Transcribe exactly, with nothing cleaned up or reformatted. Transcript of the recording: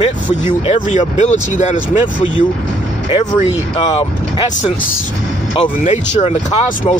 Meant for you, every ability that is meant for you, every um, essence of nature and the cosmos.